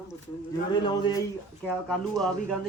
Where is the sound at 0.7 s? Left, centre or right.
Centre.